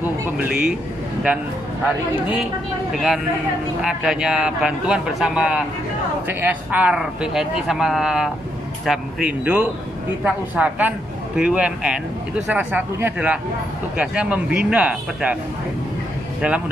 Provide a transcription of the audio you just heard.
Pembeli, dan hari ini dengan adanya bantuan bersama CSR, BNI sama Jamkrindo, kita usahakan BUMN itu salah satunya adalah tugasnya membina pedagang. Dalam